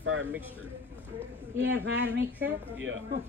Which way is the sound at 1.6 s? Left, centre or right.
Right.